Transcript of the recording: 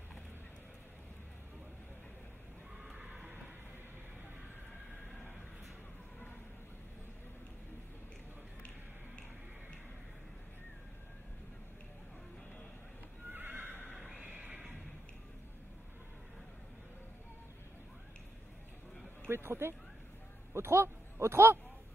Vous pouvez trotter? Au trot? Au trot?